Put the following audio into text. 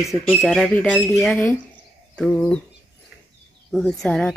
भैंसों को चारा भी डाल दिया है, तो बहुत सारा।